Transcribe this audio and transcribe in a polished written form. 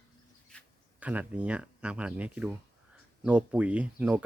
ขนาดนี้งามขนาดนี้คิดดู โนปุ๋ยโน